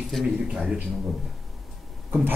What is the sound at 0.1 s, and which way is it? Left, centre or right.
Speech, centre.